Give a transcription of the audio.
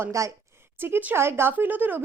বনগাঁয়। চিকিৎসায় গাফিলতির।